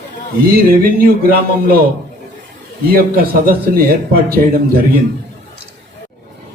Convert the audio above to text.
ఈ రెవెన్యూ గ్రామంలో ఈ యొక్క సదస్సుని ఏర్పాటు చేయడం జరిగింది.